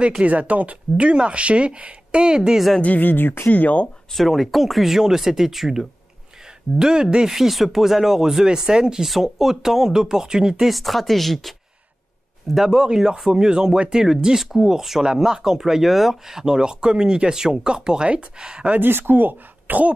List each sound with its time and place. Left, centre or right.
0.2 s speech: right; by 2.6 s centre
2.8 s speech: left
3.4 s speech: left
4.1 s speech: centre
6.8 s speech: centre
7.2 s speech: centre
9.0 s speech: centre
10.7 s speech: centre
12.6 s speech: centre
18.7 s speech: right